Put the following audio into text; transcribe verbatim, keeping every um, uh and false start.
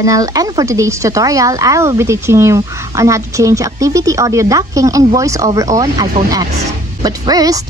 And for today's tutorial, I will be teaching you on how to change activity audio ducking and voiceover on iPhone X. But first,